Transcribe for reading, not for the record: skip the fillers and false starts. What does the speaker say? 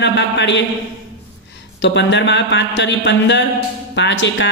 ભાગ પાડીએ તો 15માં 5 તરી 15, 5 એકા.